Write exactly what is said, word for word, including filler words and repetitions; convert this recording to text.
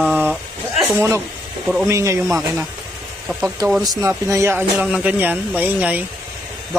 Uh, tumunog or umingay yung makina. Kapag ka once na pinayaan nyo lang ng ganyan, maingay,